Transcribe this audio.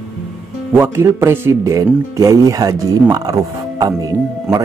Wakil Presiden Kiai Haji Ma'ruf Amin.